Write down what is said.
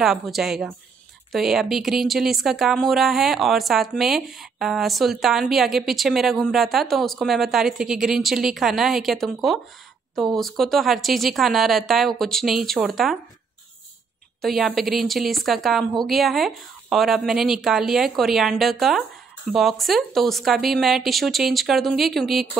ख़राब हो जाएगा। तो ये अभी ग्रीन चिलीज़ का काम हो रहा है और साथ में सुल्तान भी आगे पीछे मेरा घूम रहा था, तो उसको मैं बता रही थी कि ग्रीन चिल्ली खाना है क्या तुमको, तो उसको तो हर चीज़ ही खाना रहता है, वो कुछ नहीं छोड़ता। तो यहाँ पे ग्रीन चिलीज़ का काम हो गया है और अब मैंने निकाल लिया है कोरिएंडर का बॉक्स, तो उसका भी मैं टिश्यू चेंज कर दूँगी क्योंकि।